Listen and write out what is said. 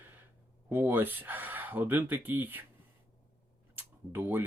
Ось, один такий доволі.